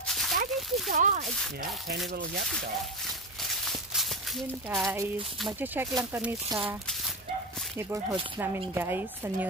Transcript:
That is the dog. Yeah, tiny little yappy dog. Yun guys, magche-check lang kami sa neighborhoods namin guys, sa new